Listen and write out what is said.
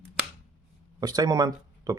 Ось цей момент. Тобто